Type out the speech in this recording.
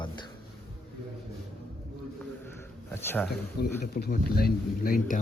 আচ্ছা, এটা প্রথমে লাইনটা।